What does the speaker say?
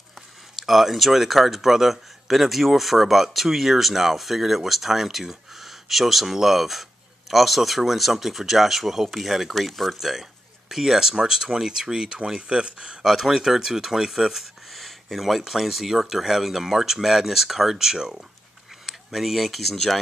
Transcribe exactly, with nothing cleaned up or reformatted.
Uh, enjoy the cards, brother. Been a viewer for about two years now. Figured it was time to show some love. Also threw in something for Joshua. Hope he had a great birthday. P S. March twenty-third, twenty-fifth, uh, twenty-third through the twenty-fifth in White Plains, New York, they're having the March Madness card show. Many Yankees and Giants.